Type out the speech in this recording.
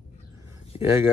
Yeah,